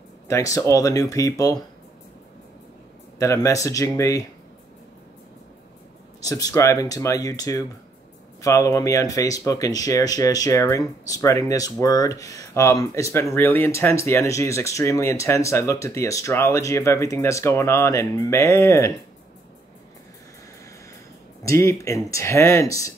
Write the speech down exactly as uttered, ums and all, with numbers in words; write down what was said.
Thanks to all the new people that are messaging me, subscribing to my YouTube, following me on Facebook, and share, share, sharing, spreading this word. Um, it's been really intense. The energy is extremely intense. I looked at the astrology of everything that's going on, and man, deep, intense.